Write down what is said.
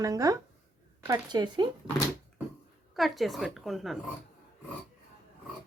Cut చేసి పెట్టుకుంటున్నాను.